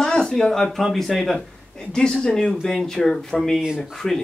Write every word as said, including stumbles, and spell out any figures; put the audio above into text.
Lastly, I'd probably say that this is a new venture for me in acrylic.